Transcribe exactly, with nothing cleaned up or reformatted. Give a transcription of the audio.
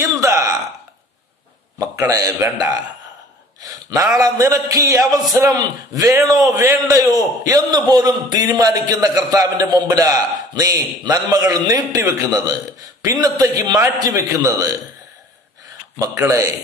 ചിന്ത മക്കളെ വേണ്ട. നാളെ നിനക്ക് ഈ അവസരം വേണോ വേണ്ടയോ എന്ന് പോലും തീരുമാനിക്കുന്ന കർത്താവിന്റെ മുമ്പിലാ നീ നന്മകൾ നീട്ടിവെക്കുന്നത്, പിന്നത്തേക്ക് മാറ്റിവെക്കുന്നത്. മക്കളെ.